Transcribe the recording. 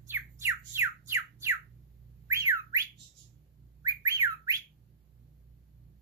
(no speech)